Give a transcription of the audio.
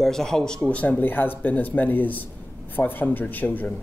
Whereas a whole school assembly has been as many as 500 children.